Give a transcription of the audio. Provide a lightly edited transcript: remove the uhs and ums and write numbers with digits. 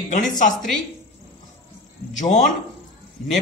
ગણિત શાસ્ત્રી જ્હોન.